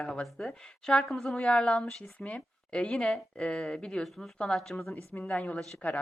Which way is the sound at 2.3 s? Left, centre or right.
Centre.